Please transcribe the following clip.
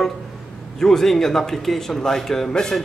Using an application like Messenger.